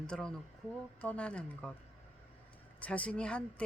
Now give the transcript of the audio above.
만들어 놓고 떠나는 것. 자신이 한때.